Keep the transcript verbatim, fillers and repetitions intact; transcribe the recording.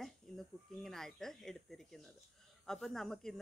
ഇന്ന് കുക്കിങ്ങിനായിട്ട് എടുത്തിരിക്കുന്നത്. അപ്പം നമുക്കിന്ന്.